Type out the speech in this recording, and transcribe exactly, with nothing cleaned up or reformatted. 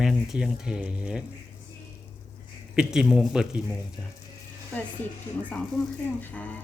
ม่นเที่ยงแท้ ปิดกี่โมงเปิดกี่โมงจ๊ะ เปิดสิบถึงสองทุ่มครึ่งค่ะ